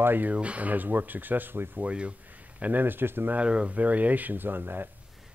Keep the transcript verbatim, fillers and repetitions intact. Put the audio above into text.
By you and has worked successfully for you. And then it's just a matter of variations on that.